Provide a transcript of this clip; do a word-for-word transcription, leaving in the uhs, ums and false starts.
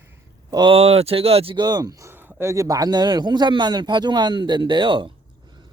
어, 제가 지금 여기 마늘, 홍산 마늘 파종하는 데인데요.